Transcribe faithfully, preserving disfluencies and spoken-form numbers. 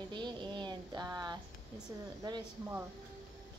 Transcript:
And uh, it's a very small.